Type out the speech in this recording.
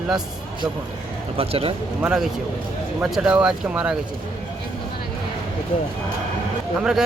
লাশ যখন। আর বাচ্চাটা? মারা গেছে, বাচ্চাটাও আজকে মারা গেছে। আমরা।